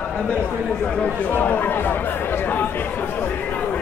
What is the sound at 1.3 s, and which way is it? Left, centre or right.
Chatter, left.